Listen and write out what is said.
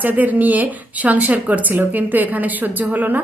বাচ্চাদের নিয়ে সংসার করছিল, কিন্তু এখানে সহ্য হলো না।